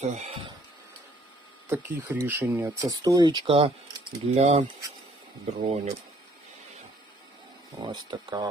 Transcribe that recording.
Таких рішення. Це стоїчка для дронів. Ось така.